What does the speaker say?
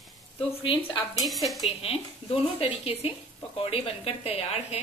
तो फ्रेंड्स, आप देख सकते हैं दोनों तरीके से पकौड़े बनकर तैयार है।